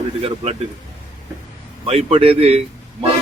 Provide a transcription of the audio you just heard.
రెడ్డి గారి బ్లడ్ ఇది. భయపడేది మా.